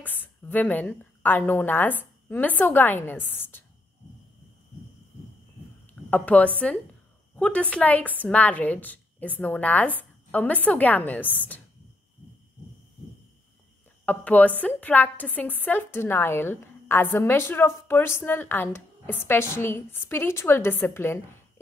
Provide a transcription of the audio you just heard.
Women are known as misogynists. A person who dislikes marriage is known as a misogamist. A person practicing self-denial as a measure of personal and especially spiritual discipline